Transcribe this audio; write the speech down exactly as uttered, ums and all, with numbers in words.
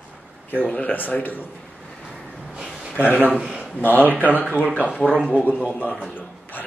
എനിക്കത് വളരെ രസമായിട്ട് തോന്നി. കാരണം നാൾക്കണക്കുകൾക്കപ്പുറം പോകുന്ന ഒന്നാണല്ലോ.